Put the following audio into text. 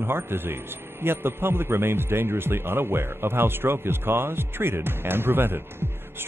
Heart disease. Yet the public remains dangerously unaware of how stroke is caused, treated, and prevented.